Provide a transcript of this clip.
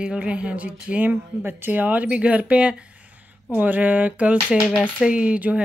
खेल रहे हैं जी गेम। बच्चे आज भी घर पे हैं और कल से वैसे ही जो है।